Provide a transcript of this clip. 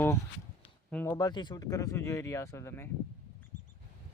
હું મોબાઈલથી શૂટ કરું છું, જોઈ રહ્યા છો તમે.